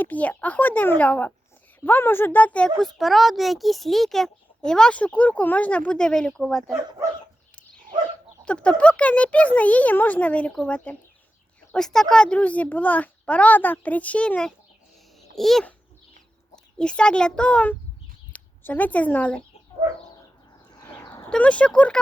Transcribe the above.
П'є, а ходить млява. Вам можуть дати якусь пораду, якісь ліки, і вашу курку можна буде вилікувати. Тобто, поки не пізно, її можна вилікувати. Ось така, друзі, була порада, причини і все для того, щоб ви це знали. Тому що курка.